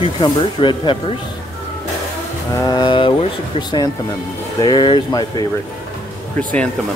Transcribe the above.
Cucumbers, red peppers. Where's the chrysanthemum? There's my favorite chrysanthemum.